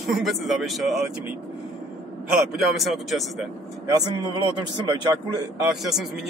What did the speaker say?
Vůbec nezamýšlel, ale tím líp. Hele, podíváme se na to ČSSD. Já jsem mluvil o tom, že jsem lajčáku a chtěl jsem zmínit.